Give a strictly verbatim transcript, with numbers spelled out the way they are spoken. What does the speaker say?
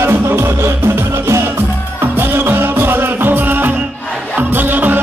Coño para poder fumar, coño para.